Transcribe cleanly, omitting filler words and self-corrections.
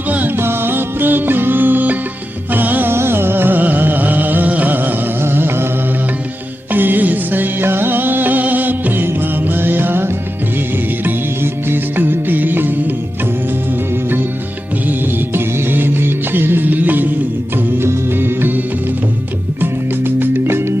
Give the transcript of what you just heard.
నా ప్రభు. ఆ యేసయ్యా ప్రేమమయా, ఏ రీతి స్తుతింతు, నీకేమి చెల్లింతు.